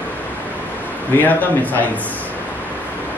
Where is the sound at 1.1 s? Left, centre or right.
Left.